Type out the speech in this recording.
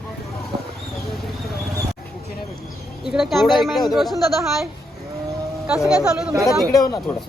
इकडे कॅमेरामॅन रोशन दादा, हाय. कसं काय चालू आहे तुमचं काम? तिकडे हो ना थोडं.